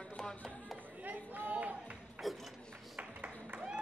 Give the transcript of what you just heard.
Come on.